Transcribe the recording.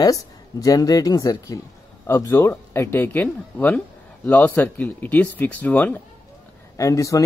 As generating circle. Observe, I taken one loss circle, it is fixed one, and this one.